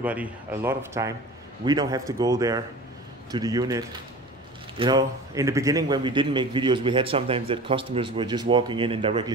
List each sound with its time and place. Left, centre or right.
0.0 s a man's voice: centre